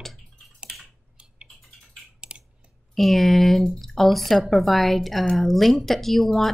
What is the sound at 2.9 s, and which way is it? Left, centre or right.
Speech, centre.